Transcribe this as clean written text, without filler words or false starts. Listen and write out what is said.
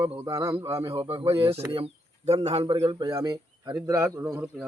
భూతానాం స్వామి హోపహ్వయే శ్రియం. గంధాన్ పరికల్పయామి. హరిద్రాచూర్ణం సమర్పయామి.